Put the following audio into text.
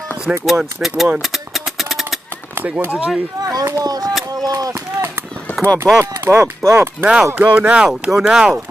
Snake one, snake one. Snake one's a G. Car wash, car wash. Come on, bump, bump, bump. Now, go now, go now.